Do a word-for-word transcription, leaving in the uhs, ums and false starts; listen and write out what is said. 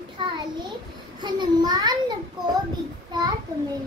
उठा ले, हनुमान को भी साथ में।